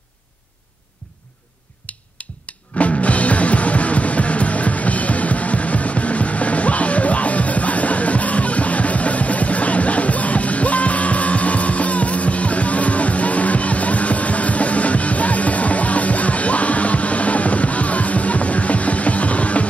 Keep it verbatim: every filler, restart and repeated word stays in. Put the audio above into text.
(no speech)